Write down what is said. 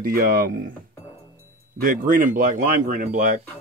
The green and black, lime green and black.